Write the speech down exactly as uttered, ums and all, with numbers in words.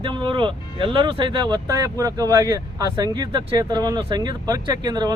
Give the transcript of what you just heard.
ಮಾಧ್ಯಮದವರು ಎಲ್ಲರೂ ಸಹಿತ ಒತ್ತಾಯಪೂರ್ವಕವಾಗಿ ಆ ಸಂಗೀತ ಕ್ಷೇತ್ರವನ್ನು, ಸಂಗೀತ ಪರೀಕ್ಷಾ ಕೇಂದ್ರವನ್ನು.